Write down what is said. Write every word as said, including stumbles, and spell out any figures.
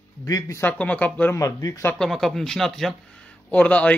Büyük bir saklama kaplarım var. Büyük saklama kabının içine atacağım. Orada.